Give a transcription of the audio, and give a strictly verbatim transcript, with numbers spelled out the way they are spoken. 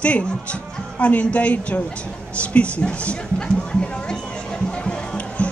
Extinct and endangered species.